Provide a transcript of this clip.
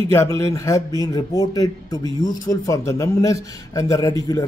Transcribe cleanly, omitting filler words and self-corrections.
Pregabalin have been reported to be useful for the numbness and the radicular